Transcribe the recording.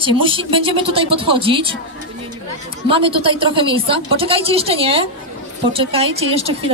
Będziemy tutaj podchodzić. Mamy tutaj trochę miejsca. Poczekajcie, jeszcze nie. Poczekajcie jeszcze chwilę.